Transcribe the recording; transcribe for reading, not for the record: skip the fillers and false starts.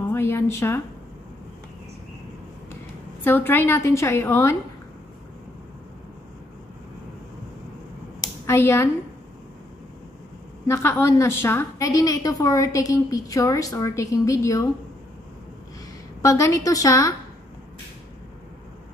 Oh, ayan siya. So, try natin siya i-on. Ayan. Naka-on na siya. Ready na ito for taking pictures or taking video. Pag ganito siya,